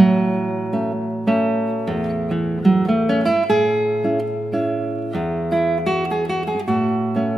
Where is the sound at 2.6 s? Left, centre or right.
Centre.